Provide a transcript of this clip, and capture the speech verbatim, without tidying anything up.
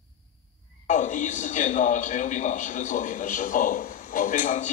当我第一次见到陈友炳老师的作品的时候，我非常。